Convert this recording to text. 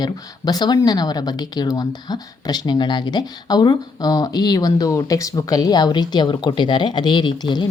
ಬಸವಣ್ಣನವರ ಬಗ್ಗೆ ಕೇಳುವಂತಹ ಪ್ರಶ್ನೆಗಳಾಗಿದೆ. ಅವರು ಈ ಒಂದು ಟೆಕ್ಸ್ಟ್ ಬುಕ್ಕಲ್ಲಿ ಯಾವ ರೀತಿ ಅವರು ಕೊಟ್ಟಿದ್ದಾರೆ, ಅದೇ ರೀತಿಯಲ್ಲಿ.